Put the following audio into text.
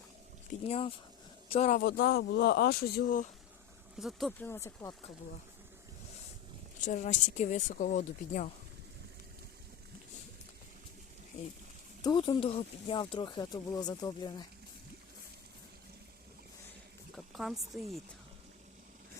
Підняв. Вчора вода була аж ось його затоплена ця кладка була. Вчора настільки високо воду підняв. І тут он того підняв трохи, а то було затоплене. Капкан стоїть.